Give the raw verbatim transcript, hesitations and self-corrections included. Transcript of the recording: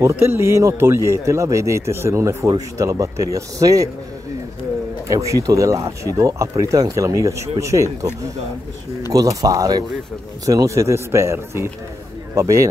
Portellino, toglietela, vedete se non è fuoriuscita la batteria. Se è uscito dell'acido, aprite anche l'Amiga cinquecento. Cosa fare? Se non siete esperti, va bene.